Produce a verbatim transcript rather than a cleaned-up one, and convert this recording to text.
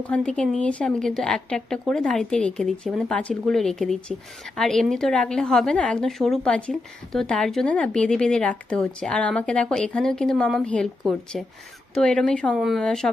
ওখান থেকে নিয়ে এসে আমি কিন্তু একটা একটা করে ধাড়িতে রেখে দিচ্ছি, মানে পাঁচিলগুলো রেখে দিচ্ছি। আর এমনি তো রাখলে হবে না, একদম সরু পাঁচিল, তো তার জন্য না বেঁধে বেঁধে রাখতে হচ্ছে। আর আমাকে দেখো এখানেও কিন্তু মামাম হেল্প করছে। তো এরমই সব।